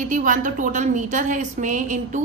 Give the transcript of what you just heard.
81 तो total metre है इसमें, इंटू।